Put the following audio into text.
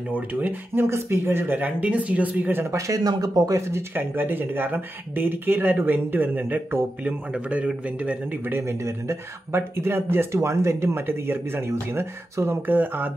Nord 2-ന്. ഇനി നമുക്ക് speakers ഉണ്ട്, രണ്ടിനും സ്റ്റീരിയോ സ്പീക്കേഴ്സ് ആണ്. പക്ഷേ നമുക്ക് പോക്കോ F3 advantage ഉണ്ട്, കാരണം ഡെഡിക്കേറ്റഡ് ആയിട്ട് വെൻറ്റ് വരുന്നുണ്ട്. ടോപ്പിലും ഉണ്ട്, ഇവിടെ ഒരു വെൻറ്റ് വരുന്നുണ്ട്, ഇവിടെയും വെൻറ്റ് വരുന്നുണ്ട്. ബട്ട് ഇതിനകത്ത് ജസ്റ്റ് വൺ വെൻറ്റും മറ്റേത് ഇയർ പീസാണ് യൂസ് ചെയ്യുന്നത്. സോ നമുക്ക് ആദ്യം